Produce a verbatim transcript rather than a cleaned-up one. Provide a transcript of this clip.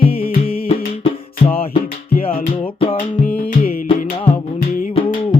సాహిత్య లోకాన్ని ఏలినావు నీవు.